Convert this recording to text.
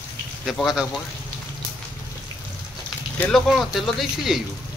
ଦେ, ପକା ତାକୁ ପକା। ତେଲ କ'ଣ ତେଲ ଦେଇ ସିଝେଇବୁ?